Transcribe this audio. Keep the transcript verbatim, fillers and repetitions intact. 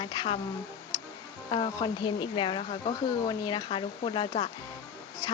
ทำ เอ่อคอนเทนต์อีกแล้วนะคะ ก็คือวันนี้นะคะ ทุกคนเราจะ